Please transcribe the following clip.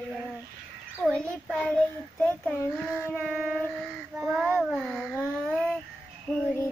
ஒளி படைத்த கண்ணினாய் வா வா வா.